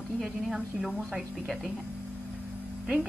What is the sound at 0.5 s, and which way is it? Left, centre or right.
Speech, centre.